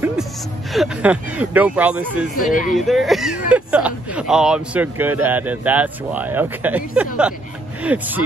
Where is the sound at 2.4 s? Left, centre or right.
Left.